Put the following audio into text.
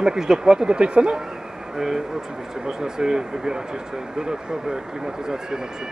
Jakieś dopłaty do tej ceny? Oczywiście, można sobie wybierać jeszcze dodatkowe klimatyzacje, na przykład.